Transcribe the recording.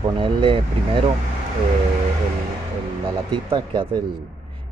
Ponerle primero la latita que hace el